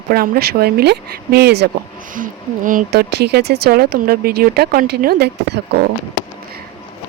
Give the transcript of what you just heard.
আমরা সবাই মিলে বেরিয়ে যাব। তো ঠিক আছে, চলো তোমরা ভিডিওটা কন্টিনিউ দেখতে থাকো।